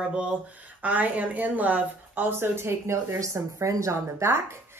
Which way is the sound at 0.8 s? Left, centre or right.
Right.